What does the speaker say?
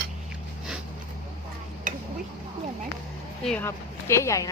อุ๊ยเปลี่ยนไหม นี่ครับ เจ๊ใหญ่นะ